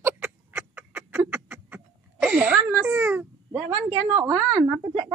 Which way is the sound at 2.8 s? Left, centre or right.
Centre.